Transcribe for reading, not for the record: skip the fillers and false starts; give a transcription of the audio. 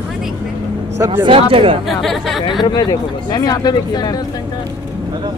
सब जगह, सब जगह। सेंटर में देखो बस। मैम यहाँ पे देखिए मैम।